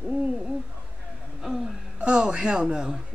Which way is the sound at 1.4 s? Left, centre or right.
Centre.